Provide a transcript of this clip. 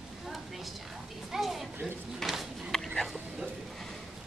Nice job, Daisy.